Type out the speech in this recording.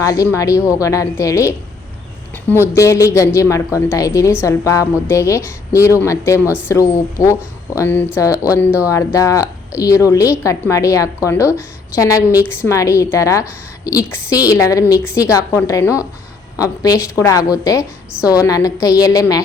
ಖಾಲಿ ಮಾಡಿ ಹೋಗೋಣ ಅಂಥೇಳಿ ಮುದ್ದೆಯಲ್ಲಿ ಗಂಜಿ ಮಾಡ್ಕೊತಾ ಇದ್ದೀನಿ. ಸ್ವಲ್ಪ ಮುದ್ದೆಗೆ ನೀರು ಮತ್ತು ಮೊಸರು, ಉಪ್ಪು, ಒಂದು ಅರ್ಧ ಈರುಳ್ಳಿ ಕಟ್ ಮಾಡಿ ಹಾಕ್ಕೊಂಡು ಚೆನ್ನಾಗಿ ಮಿಕ್ಸ್ ಮಾಡಿ ಈ ಥರ ಇಕ್ಸಿ, ಇಲ್ಲಾಂದರೆ ಮಿಕ್ಸಿಗೆ ಹಾಕ್ಕೊಂಡ್ರೇನು ಪೇಸ್ಟ್ ಕೂಡ ಆಗುತ್ತೆ. ಸೊ ನಾನು ಕೈಯಲ್ಲೇ ಮ್ಯಾಶ್.